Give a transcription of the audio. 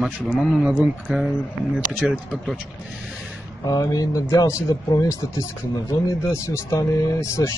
Мач у дома, но навън не печелите пък точки. Ами, надявам се да променим статистиката навън и да си остане.